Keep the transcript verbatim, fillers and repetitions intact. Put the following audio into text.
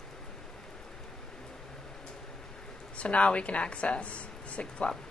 So now we can access SIGFLOP.